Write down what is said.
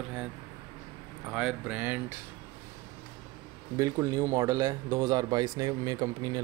है higher brand, बिल्कुल new model है, 2022 में कंपनी ने।